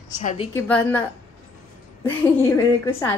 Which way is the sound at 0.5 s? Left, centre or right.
Centre.